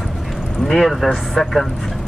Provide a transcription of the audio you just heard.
Near the second.